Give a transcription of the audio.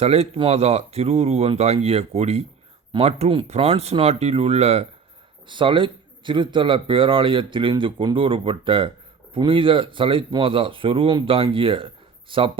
Salette மாதா திருவுருவம் தாங்கிய கொடி மற்றும் பிரான்ஸ் நாட்டில் உள்ள சலேத் திருத்தல பேராலயத்திலிருந்து கொண்டுவரப்பட்ட புனித சலேத் மாதா சொரூபம் தாங்கிய.